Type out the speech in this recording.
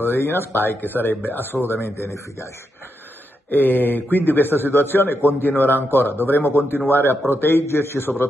Proteina spike sarebbe assolutamente inefficace. E quindi questa situazione continuerà ancora, dovremo continuare a proteggerci soprattutto.